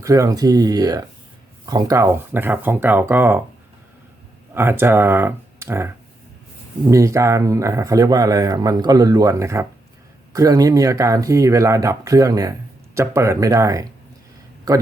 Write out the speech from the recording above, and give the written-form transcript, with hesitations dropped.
เครื่องที่ ของเก่านะครับ ของเก่าก็ อาจจะ มีการเขาเรียกว่าอะไรมันก็รวนๆนะครับ เครื่องนี้มีอาการที่เวลาดับเครื่องเนี่ยจะเปิดไม่ได้